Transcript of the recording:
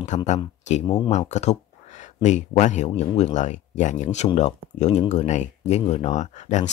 Thâm tâm chỉ muốn mau kết thúc. Ni quá hiểu những quyền lợi và những xung đột giữa những người này với người nọ đang.